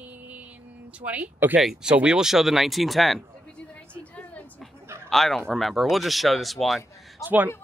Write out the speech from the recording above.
1920. Okay, so we will show the 1910. Did we do the 1910 or the 1920? I don't remember. We'll just show this one. It's one.